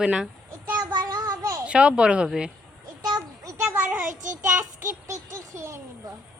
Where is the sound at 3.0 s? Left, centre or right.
Right.